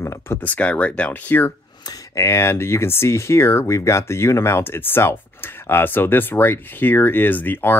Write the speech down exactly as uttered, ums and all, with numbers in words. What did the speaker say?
I'm gonna put this guy right down here. And you can see here, we've got the Unimount itself. Uh, so this right here is the arm.